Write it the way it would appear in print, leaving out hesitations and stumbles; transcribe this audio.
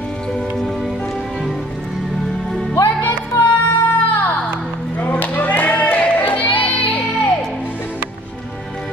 Work it, squirrel! Go, Brittany!